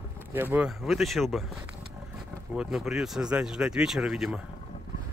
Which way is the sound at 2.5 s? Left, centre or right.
Centre.